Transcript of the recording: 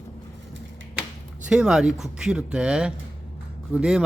세 마리 9kg대, 그리고 네.